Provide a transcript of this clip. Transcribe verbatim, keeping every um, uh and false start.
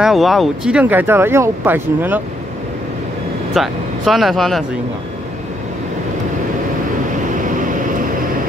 有啊有，这种改造了，因为有百姓了。在，算了算了，是因为。